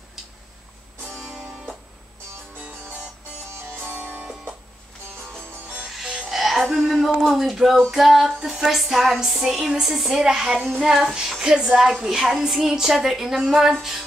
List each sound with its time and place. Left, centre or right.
1.2 s music: centre
3.8 s music: right
5.9 s music: centre
11.2 s a woman's voice: centre